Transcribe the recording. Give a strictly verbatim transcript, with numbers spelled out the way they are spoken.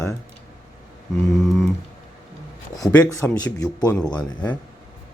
음, 구백삼십육 번으로 가네.